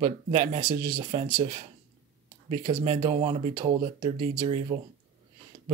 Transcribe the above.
But that message is offensive because men don't want to be told that their deeds are evil.